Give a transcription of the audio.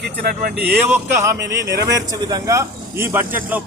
ఇచ్చినటువంటి ఏ ఒక్క హామీని నెరవేర్చే విధంగా ఈ బడ్జెట్లో.